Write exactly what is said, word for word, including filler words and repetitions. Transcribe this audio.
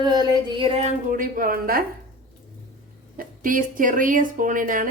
അതുപോലെ ജീരകം കൂടി പോകണ്ട, ടീ ചെറിയ സ്പൂണിനാണ്.